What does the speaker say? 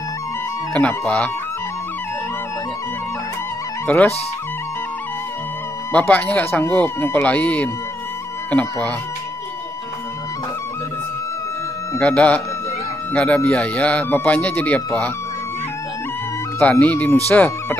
Kenapa? Karena banyak teman-teman. Terus bapaknya nggak sanggup nyekolahin. Kenapa? Nggak ada biaya. Bapaknya jadi apa? Petani di Nusa.